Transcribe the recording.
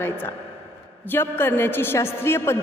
करायचा. जप करण्याची शास्त्रीय पद्धत.